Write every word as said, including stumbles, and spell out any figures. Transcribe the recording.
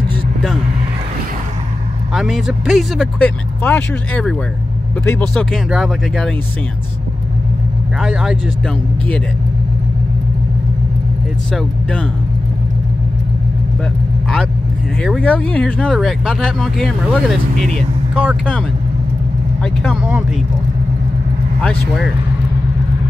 Just dumb. I mean, it's a piece of equipment. Flashers everywhere. But people still can't drive like they got any sense. I, I just don't get it. It's so dumb. But I, here we go again. Here's another wreck about to happen on camera. Look at this idiot. Car coming. I come on, people. I swear.